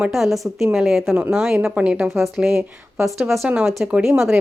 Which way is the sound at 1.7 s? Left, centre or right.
Centre.